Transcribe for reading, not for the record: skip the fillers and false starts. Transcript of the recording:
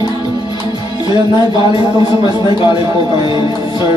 So yan, Nay, bali itong surprise, Nay, galing po kay Sir.